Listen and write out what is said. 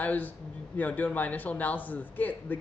I was, doing my initial analysis of the